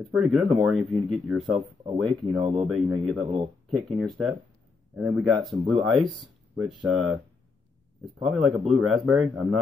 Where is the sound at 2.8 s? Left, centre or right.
Centre.